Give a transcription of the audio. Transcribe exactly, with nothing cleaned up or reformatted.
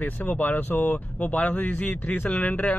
से वो बारह सौ वो बारह सौ सी सी थ्री सिलेंडर।